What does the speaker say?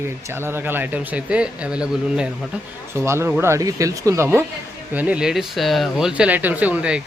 చాలా రకాల ఐటమ్స్ అయితే అవైలబుల్ ఉన్నాయన్నమాట. సో వాళ్ళని కూడా అడిగి తెలుసుకుందాము. ఇవన్నీ లేడీస్ హోల్సేల్ ఐటమ్సే ఉంటాయి.